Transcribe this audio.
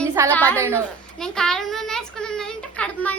ఎన్నిసార్లు పాతైనావు? నేను కారం నూనె వేసుకున్నానంటే కడుపు.